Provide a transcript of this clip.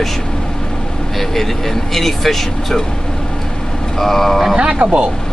And inefficient too. And hackable.